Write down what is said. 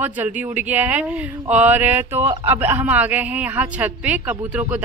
बहुत जल्दी उड़ गया है। और तो अब हम आ गए हैं यहाँ छत पे कबूतरों को।